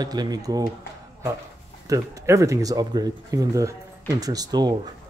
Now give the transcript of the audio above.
Let me go. Everything is upgrade, even the entrance door.